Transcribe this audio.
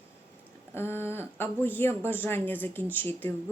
Або є бажання закінчити.